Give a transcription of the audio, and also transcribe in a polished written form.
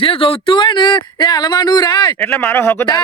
જે જોઈતું હોય ને એ હાલવાનું રાખ. એટલે મારો હકો.